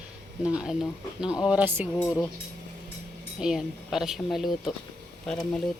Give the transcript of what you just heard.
Ng ano, ng oras siguro. Ayan, para siya maluto. Para maluto.